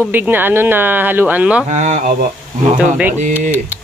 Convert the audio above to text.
Tubig na ano na haluan mo? Ha, opo. Yung tubig. Daddy.